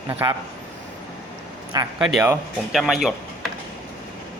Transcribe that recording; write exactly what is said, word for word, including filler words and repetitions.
นะครับ อ่ะก็เดี๋ยวผมจะมาหยด